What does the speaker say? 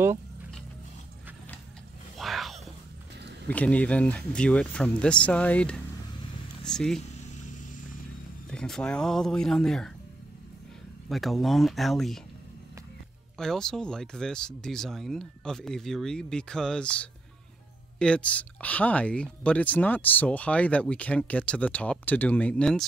Wow. We can even view it from this side. See? They can fly all the way down there, like a long alley. I also like this design of aviary because it's high, but it's not so high that we can't get to the top to do maintenance.